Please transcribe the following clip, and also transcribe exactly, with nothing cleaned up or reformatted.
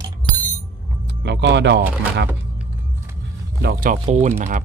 แล้วก็ดอกนะครับ ดอกเจาะปูนนะครับ